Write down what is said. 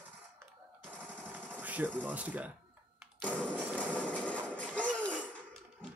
Oh shit, we lost a guy.